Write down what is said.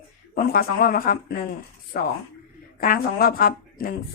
บนขวาสองรอบนะครับหนึ่งสอง กลางสองรอบครับหนึ่ง